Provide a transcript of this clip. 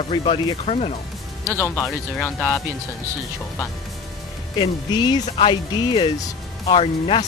Everybody a criminal. 那种法律只会让大家变成是囚犯。 And these ideas are